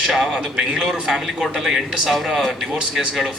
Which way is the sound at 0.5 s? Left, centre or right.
Right.